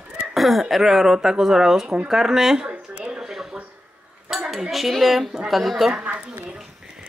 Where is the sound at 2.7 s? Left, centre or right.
Right.